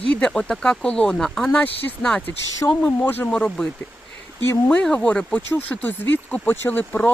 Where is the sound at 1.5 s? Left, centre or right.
Left.